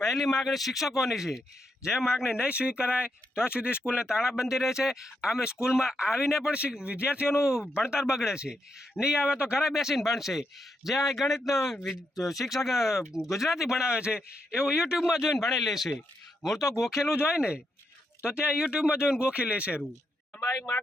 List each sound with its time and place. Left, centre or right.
0.0 s a man's voice: centre
7.3 s a man's voice: centre
16.6 s speech: left
17.2 s speech: centre
20.4 s speech: left